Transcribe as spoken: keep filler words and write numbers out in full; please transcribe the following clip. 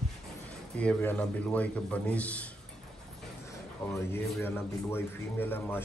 ये Vienna blue आई के बनीस और ये Vienna blue आई फीमेल है।